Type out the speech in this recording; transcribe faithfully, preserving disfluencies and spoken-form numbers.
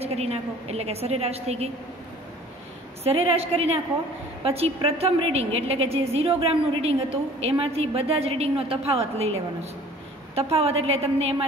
કરી નાખો, એટલે કે સરેરાશ થઈ ગઈ. સરેરાશ કરી નાખો પછી પ્રથમ રીડિંગ, એટલે કે જે ઝીરો ગ્રામનું રીડિંગ હતું, એમાંથી બધા જ રીડિંગનો તફાવત લઈ લેવાનો છે. તફાવત એટલે તમને એમાં.